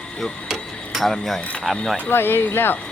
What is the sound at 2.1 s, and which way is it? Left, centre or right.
Speech, left.